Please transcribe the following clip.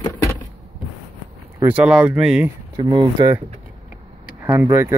which allows me to move the handbrake.